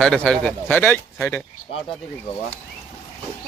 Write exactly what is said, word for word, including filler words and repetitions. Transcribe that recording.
সাইডে সাইডে সাইডে সাইডে। পাওটা দিবি বাবা।